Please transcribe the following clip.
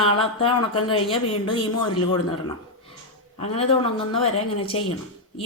നാളത്തെ ഉണക്കം കഴിഞ്ഞാൽ വീണ്ടും ഈ മോരിൽ കൊടുന്നിടണം. അങ്ങനെ ഇത് ഉണങ്ങുന്ന വരെ ഇങ്ങനെ ചെയ്യണം. ഈ